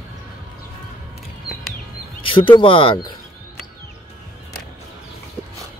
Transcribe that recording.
ছোট বাঘ।